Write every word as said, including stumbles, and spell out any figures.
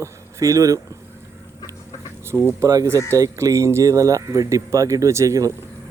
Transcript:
Feel വരും. സൂപ്പറാക്കി സെറ്റായി clean ചെയ്ത് നല്ല വെടിപ്പാക്കിയിട്ട് വെച്ചേക്കാണ്.